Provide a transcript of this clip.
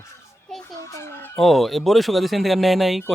ও, এ বড়ই শুকা দিছেন থেকে নেয় নাই।